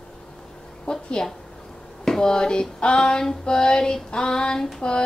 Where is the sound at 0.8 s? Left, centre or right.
Left.